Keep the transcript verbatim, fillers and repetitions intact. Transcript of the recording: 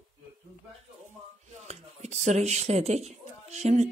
Üç sıra işledik. Şimdi.